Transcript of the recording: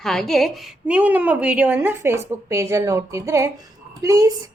ಹಾಗೆ ನೀವು ನಮ್ಮ ವಿಡಿಯೋವನ್ನು ಫೇಸ್ಬುಕ್ ಪೇಜಲ್ಲಿ ನೋಡ್ತಿದ್ರೆ ಪ್ಲೀಸ್.